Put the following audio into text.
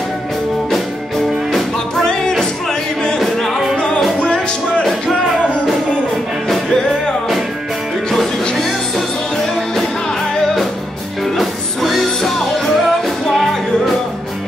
My brain is flaming and I don't know which way to go. Yeah, because your kisses lift me higher, like the sweet song of a choir.